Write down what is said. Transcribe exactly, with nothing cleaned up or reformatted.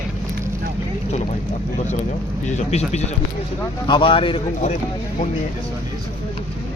चलो भाई, आप उधर चले जाओ, पीछे जाओ, पीछे पीछे जाओ। আবার এরকম করে ফোন নিয়ে।